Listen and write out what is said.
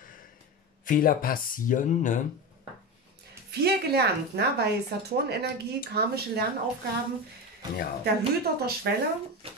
Fehler passieren, ne? Viel gelernt, ne? Bei Saturn-Energie, karmische Lernaufgaben, Ja. Der Hüter der Schwelle.